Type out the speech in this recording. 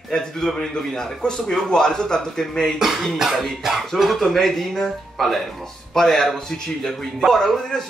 E altri due dobbiamo indovinare. Questo qui è uguale, soltanto che made in Italy. Soprattutto made in Palermo. Palermo, Sicilia, quindi. Ora uno di noi si